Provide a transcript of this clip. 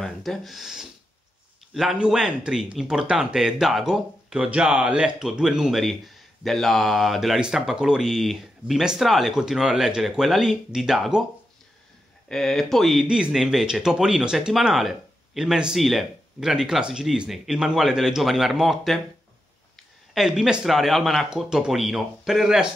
La new entry importante è Dago, che ho già letto due numeri della ristampa colori bimestrale, continuerò a leggere quella lì di Dago. E poi Disney invece, Topolino settimanale, il mensile Grandi Classici Disney, il manuale delle giovani marmotte e il bimestrale Almanacco Topolino. Per il resto